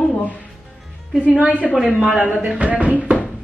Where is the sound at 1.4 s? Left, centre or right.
Right.